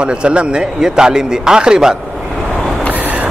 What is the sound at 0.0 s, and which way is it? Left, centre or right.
A man's voice, right.